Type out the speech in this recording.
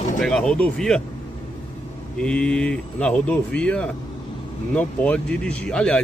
Vamos pegar a rodovia e na rodovia não pode dirigir. Aliás,